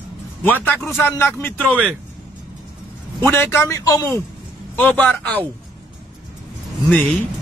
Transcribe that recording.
Wan takru sani naki mi trowe. Un denki a mi omu o bari aw? Nee.